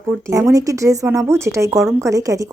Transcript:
দিয়ে এমন একটি ড্রেস বানাবো যেটা এই গরমকালে ক্যারি।